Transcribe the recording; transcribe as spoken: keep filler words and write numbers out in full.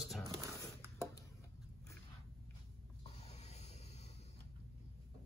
Turn.